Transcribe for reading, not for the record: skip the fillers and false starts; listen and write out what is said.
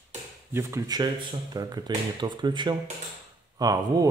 Где включается? Так, это я не то включил. А, вот.